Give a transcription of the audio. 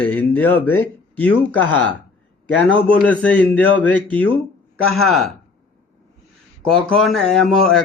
হিন্দি হবে কিউ কাহা। কেন বলেছে হিন্দি হবে কিউ কাহা। কখন।